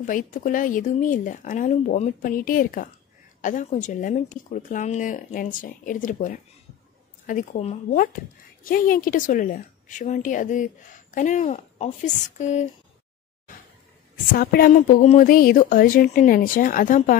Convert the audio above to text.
வயிற்றுக்குள்ளே எதுவுமே இல்லை, ஆனாலும் வாமிட் பண்ணிகிட்டே இருக்கா. அதான் கொஞ்சம் லெமன் டீ கொடுக்கலாம்னு நினச்சேன், எடுத்துகிட்டு போகிறேன். அது கோமா, what, ஏன் என்கிட்ட சொல்லலை? சிவாண்டி, அது கனா ஆஃபீஸ்க்கு சாப்பிடாம போகும்போதே ஏதோ அர்ஜென்ட்னு நினச்சேன், அதான்ப்பா.